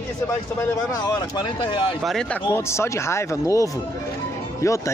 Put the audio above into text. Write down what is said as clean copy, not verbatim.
Você vai levar na hora, R$ 40. 40 conto só de raiva, novo. E outra,